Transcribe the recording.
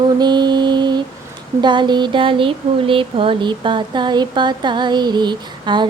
ডালে ডালে ফুলে ফলে পাতায় পাতায় রে। আর।